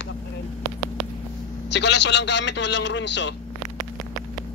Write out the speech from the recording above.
Si Colas walang gamit, walang runes oh.